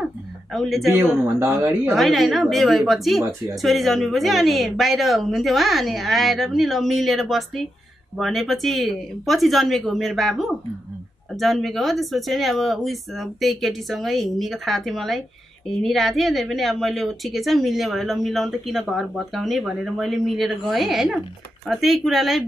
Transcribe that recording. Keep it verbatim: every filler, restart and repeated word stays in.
उसले चाहिँ बिहे हुनुभन्दा अगाडि होइन होइन बिहे भएपछि, छोरी जन्मेपछि अनि बाहिर हुनुहुन्थ्यो उहाँ, अनि आएर पनि ल मिलेर बस्ने भनेपछि पछि जन्मेको हो मेरो बाबु, जन्मेको हो। त्यसपछि नि अब उस त्यही केटीसँगै हिँडेको थाहा थियो मलाई, हिँडिरहेको थिएँ। त्यही पनि अब मैले ठिकै छ मिल्ने भयो ल मिलाउनु त किन घर भत्काउने भनेर मैले मिलेर गएँ होइन। त्यही कुरालाई।